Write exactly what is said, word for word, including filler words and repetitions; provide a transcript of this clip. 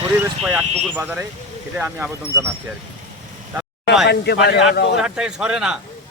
পরিবেশ পাই আটপুকুর বাজারে, সেটাই আমি আবেদন জানাচ্ছি আর কি। পানি আটপুকুর হাট থেকে সরে না।